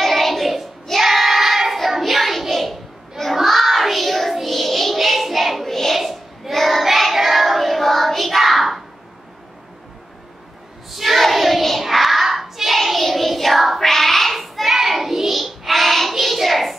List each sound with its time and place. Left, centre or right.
0.0 s child singing: centre
5.9 s a sound: centre
6.5 s child singing: centre
10.9 s child singing: centre
13.7 s child singing: centre